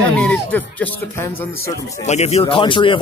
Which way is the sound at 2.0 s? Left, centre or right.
Left.